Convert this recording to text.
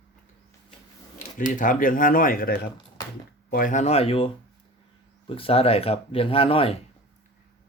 หรือจะถามเรื่องฮานอยก็ได้ครับ ปล่อยฮานอยอยู่ ปรึกษาได้ครับเรื่องฮานอย